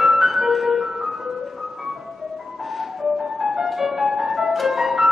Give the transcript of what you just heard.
(no speech)